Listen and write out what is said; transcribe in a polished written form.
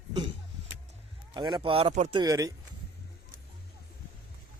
അങ്ങനെ പാറപ്പുറത്ത് കയറി.